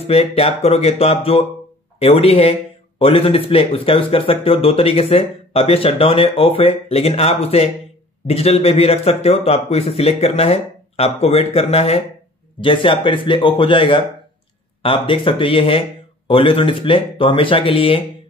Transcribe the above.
इस पे टैप करोगे तो आप जो एओडी है always on display उसका यूज कर सकते हो दो तरीके से। अब ये शटडाउन है, ऑफ है, लेकिन आप उसे डिजिटल पे भी रख सकते हो। तो आपको इसे सिलेक्ट करना है, आपको वेट करना है। जैसे आपका डिस्प्ले ऑफ हो जाएगा आप देख सकते हो ये है always on display. तो हमेशा के लिए।